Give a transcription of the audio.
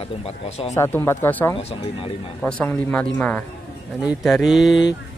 140 140 055. 055. Nah, ini dari